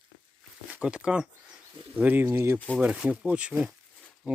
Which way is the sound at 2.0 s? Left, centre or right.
Right.